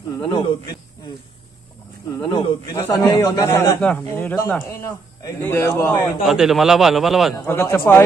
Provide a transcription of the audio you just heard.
Ano? Ano? Nasaan na yun? Nasaan? Binilat na, binilat na. Hindi ba? Ate, lumalaban, lumalaban. Kagat sa paa.